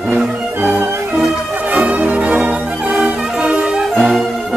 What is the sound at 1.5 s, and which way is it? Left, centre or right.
Music, right.